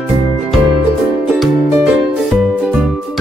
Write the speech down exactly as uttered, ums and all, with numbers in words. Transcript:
(no speech)